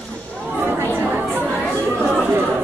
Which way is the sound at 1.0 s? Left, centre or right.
Centre.